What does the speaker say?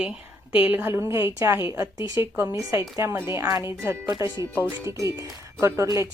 तेल घालून घ्यायचे आहे. अतिशय कमी साहित्यामध्ये आणि झटपट अशी पौष्टिक कटोरल्याची.